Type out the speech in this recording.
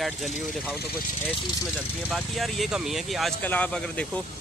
Light जली हुई दिखाऊँ तो कुछ ऐसी इसमें जलती है। बाकी यार ये कमी है कि आजकल आप अगर देखो।